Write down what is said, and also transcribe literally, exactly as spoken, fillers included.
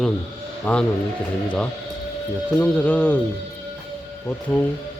원, 만 원 이렇게 됩니다. 큰 놈들은 보통.